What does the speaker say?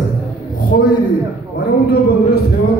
ხოირი ვარაუდობა ორეს.